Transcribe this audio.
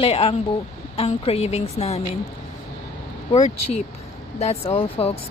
Ang cravings namin. We're cheap. That's all, folks.